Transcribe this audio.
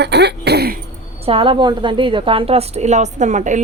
చాలా బాగుంటుందండి. ఇది కాంట్రాస్ట్ ఇలా వస్తుంది అనమాట.